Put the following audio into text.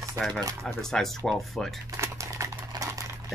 I have a size 12 foot.